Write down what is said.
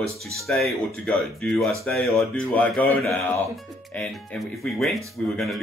Was to stay or to go. Do I stay or do I go now? And if we went, we were going to